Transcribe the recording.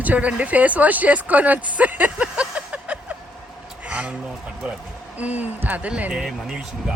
చూడండి, face wash చేసుకొని వచ్చేసారు. ఆనందం తట్టుకోలేకపోయా. అదేలేండి. అంటే మనీ విషయం.